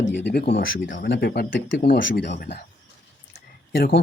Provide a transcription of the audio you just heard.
দিয়ে দেবে, কোনো অসুবিধা হবে না, পেপার দেখতে কোনো অসুবিধা হবে না। এরকম।